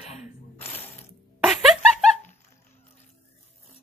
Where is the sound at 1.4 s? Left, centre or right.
Centre.